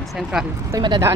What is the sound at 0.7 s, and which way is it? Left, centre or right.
Speech, right.